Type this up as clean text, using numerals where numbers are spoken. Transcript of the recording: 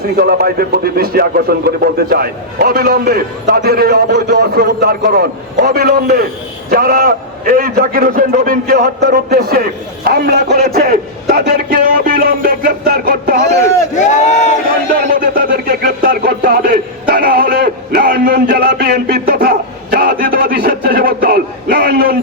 শৃঙ্খলা বাহিনীর প্রতি দৃষ্টি আকর্ষণ করে বলতে চাই, অবিলম্বে তাদের এই অবৈধ অস্ত্র উদ্ধার করুন। অবিলম্বে যারা এই জাকির হোসেন রবিনকে হত্যার উদ্দেশ্যে হামলা করেছে তাদেরকে অবিলম্বে গ্রেপ্তার করতে হবে। ঘন্টার মধ্যে তাদেরকে গ্রেপ্তার করতে হবে। তা না হলে নারায়ণগঞ্জ জেলা বিএনপি তথা জাতীয়তাবাদী স্বেচ্ছাসেবক দল নারায়ণগঞ্জ।